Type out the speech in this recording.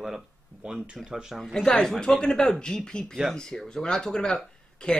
Let up 1-2 touchdowns. And guys, we're talking about GPPs here. So we're not talking about cash.